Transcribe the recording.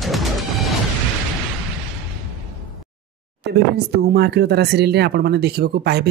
ତେବେ ଫ୍ରେଣ୍ଡସ୍, ତୁ ମୋ ଆଖିର ତାରା ସିରିଏଲରେ ଆପଣମାନେ ଦେଖିବାକୁ ପାଇବେ।